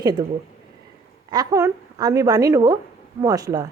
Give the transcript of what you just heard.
দেবো। এখন আমি বানিয়ে নেবো মশলা।